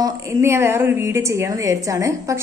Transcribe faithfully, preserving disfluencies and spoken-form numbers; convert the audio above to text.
ഇന്ന് ഞാൻ വേറൊരു വീഡിയോ ചെയ്യണമെന്ന് വിചാരിച്ചാണ്. പക്ഷെ.